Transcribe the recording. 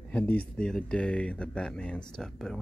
Had these the other day, the Batman stuff, but I